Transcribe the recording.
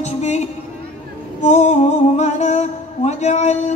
به همومنا واجعل.